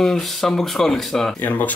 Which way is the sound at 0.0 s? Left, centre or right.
Centre.